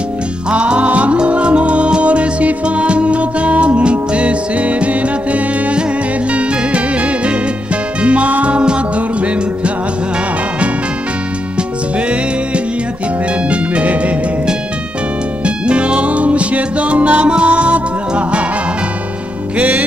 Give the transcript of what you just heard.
All'amore si fanno tante serenatelle, mamma addormentata, svegliati per me, non c'è donna amata che